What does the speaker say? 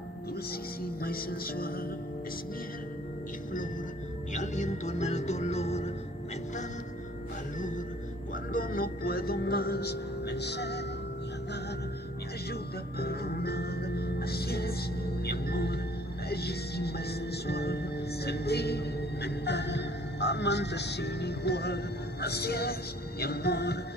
Dulcísima y sensual, es miel y flor, mi aliento en el dolor me da valor. Cuando no puedo más, me enseña a dar, me ayuda a perdonar. Así es mi amor, bellísima y sensual, sentimental, amante sin igual. Así es mi amor.